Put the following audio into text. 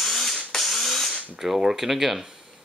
Drill working again.